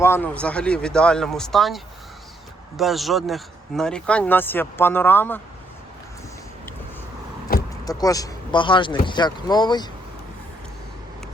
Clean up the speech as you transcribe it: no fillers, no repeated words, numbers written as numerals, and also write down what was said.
Ванну взагалі в ідеальному стані, без жодних нарікань. У нас є панорама. Також багажник як новий.